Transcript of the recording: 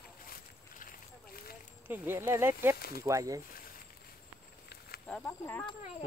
Cái nghĩa lép lép dép gì hoài vậy? Rồi bắp nè.